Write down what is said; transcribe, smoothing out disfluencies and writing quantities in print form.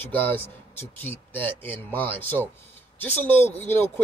You guys to keep that in mind. So just a little, quick.